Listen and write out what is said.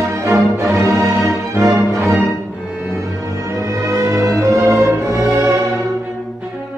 (no speech)